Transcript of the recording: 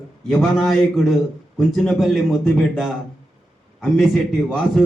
యువ నాయకుడు కుంచనపల్లి ముద్దుబిడ్డ అమ్మిశెట్టి వాసు.